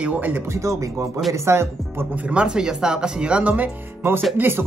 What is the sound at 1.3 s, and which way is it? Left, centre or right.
Speech, right.